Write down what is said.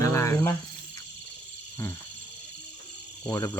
เห็นไหม คั่วเรียบ